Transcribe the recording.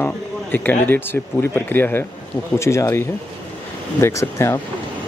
एक कैंडिडेट से पूरी प्रक्रिया है वो पूछी जा रही है, देख सकते हैं आप।